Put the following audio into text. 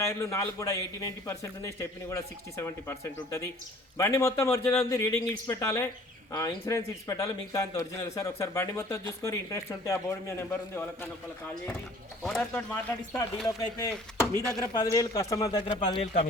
టైర్లు నాలుగు కూడా 80-90% ఉన్నాయి. స్టెప్ని కూడా 60-70% ఉంటుంది. బండి మొత్తం ఒరిజినల్ ఉంది. రీడింగ్ ఇడ్స్ పెట్టాలి, ఇన్సూరెన్స్ ఇడ్స్ పెట్టాలి, మిగతా అంత ఒరిజినల్ సార్. ఒకసారి బండి మొత్తం చూసుకొని ఇంట్రెస్ట్ ఉంటే ఆ బోర్డు మీద నెంబర్ ఉంది, వాళ్ళకన్నా ఒకళ్ళు కాల్ చేయండి. ఓనర్ తోటి మాట్లాడిస్తా. డీలోకి అయితే మీ దగ్గర 10,000, కస్టమర్ దగ్గర 10,000 కమిషన్.